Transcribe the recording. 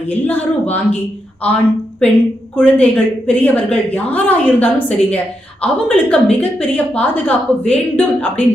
எல்லாரும் வாங்கி ஆண், பெண், குழந்தைகள், பெரியவர்கள் யாரா இருந்தாலும் சரிங்க, அவங்களுக்கு மிகப்பெரிய பாதுகாப்பு வேண்டும் அப்படின்னு.